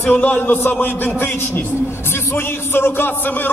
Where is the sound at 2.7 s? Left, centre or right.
Left.